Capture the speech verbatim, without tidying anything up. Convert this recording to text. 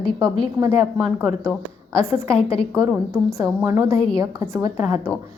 कधी पब्लिकमध्ये अपमान करतो, असंच काहीतरी करून तुमचं मनोधैर्य खचवत राहतो.